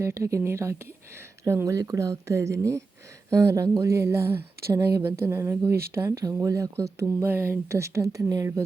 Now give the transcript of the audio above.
ನೀಟಾಗಿ ನೀರು ಹಾಕಿ ರಂಗೋಲಿ ಕೂಡ ಹಾಕ್ತಾಯಿದ್ದೀನಿ. ರಂಗೋಲಿ ಎಲ್ಲ ಚೆನ್ನಾಗೇ ಬಂತು. ನನಗೂ ಇಷ್ಟ ರಂಗೋಲಿ ಹಾಕೋದು, ತುಂಬ ಇಂಟ್ರೆಸ್ಟ್ ಅಂತಲೇ ಹೇಳ್ಬೋದು.